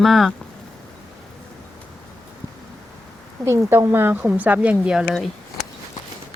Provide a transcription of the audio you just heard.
มาก ดิ่งตรงมาขุมทรัพย์อย่างเดียวเลย